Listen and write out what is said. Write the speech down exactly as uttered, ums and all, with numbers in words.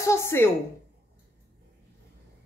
Só seu.